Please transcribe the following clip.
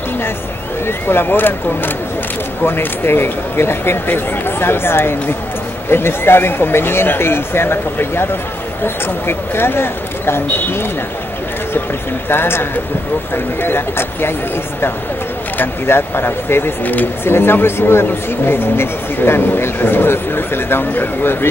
Cantinas, ellos colaboran con que la gente salga en estado inconveniente y sean atropellados. Entonces, con que cada cantina se presentara a Cruz Roja y dijera, aquí hay esta cantidad para ustedes, se les da un recibo deducible. Si necesitan el recibo deducible, se les da un recibo deducible.